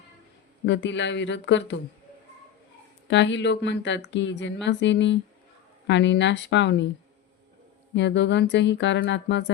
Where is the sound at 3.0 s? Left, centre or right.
Left.